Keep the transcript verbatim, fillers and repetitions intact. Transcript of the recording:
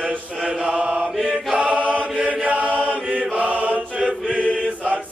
Strzelami, kamieniami walczy Flisak.